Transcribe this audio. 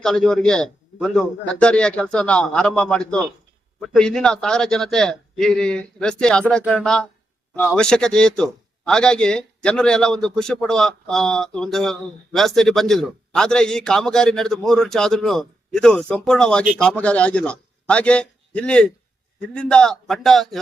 ಕಾಲೇಜುವರೆಗೆ ಒಂದು ಹೆದ್ದಾರಿಯ ಕೆಲಸವನ್ನ ಆರಂಭ ಮಾಡಿತ್ತು. ಬಟ್ ಇಲ್ಲಿನ ಸಾಗರ ಜನತೆ ಈ ರಸ್ತೆ ಅಗಲೀಕರಣ ಅವಶ್ಯಕತೆ ಇತ್ತು. ಹಾಗಾಗಿ ಜನರು ಎಲ್ಲ ಒಂದು ಖುಷಿ ಪಡುವ ಒಂದು ವ್ಯವಸ್ಥೆಯಲ್ಲಿ ಬಂದಿದ್ರು. ಆದ್ರೆ ಈ ಕಾಮಗಾರಿ ನಡೆದು 3 ವರ್ಷ ಆದ್ರೂ ಇದು ಸಂಪೂರ್ಣವಾಗಿ ಕಾಮಗಾರಿ ಆಗಿಲ್ಲ. ಹಾಗೆ ಇಲ್ಲಿಂದ ಬಂಡ.